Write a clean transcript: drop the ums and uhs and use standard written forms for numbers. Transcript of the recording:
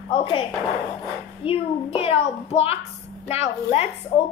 Okay, you get a box. Now let's open.